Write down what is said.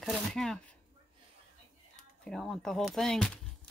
Cut it in half if you don't want the whole thing.